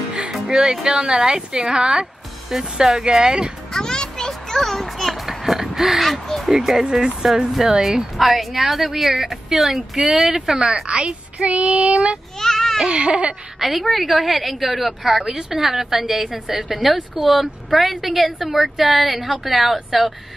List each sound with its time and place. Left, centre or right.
0.5 s speech: right
1.8 s baby cry: right
2.5 s speech: centre
3.7 s music: left
4.3 s a sound: centre
4.8 s a sound: centre
6.0 s crow: centre
6.5 s speech: centre
8.2 s a woman's voice: centre
10.7 s a woman's voice: right
11.4 s child singing: right
12.4 s a sound: centre
12.8 s baby cry: right
13.6 s a woman's voice: centre